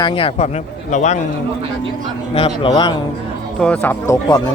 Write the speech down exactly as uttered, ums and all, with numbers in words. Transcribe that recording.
างยากความนะครับระวัง นะครับระวังโทรศัพท์ตกความนะ